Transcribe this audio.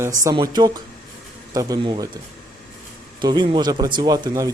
Самотёк, так би мовити, то він може працювати навіть.